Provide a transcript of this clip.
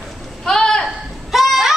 Hut!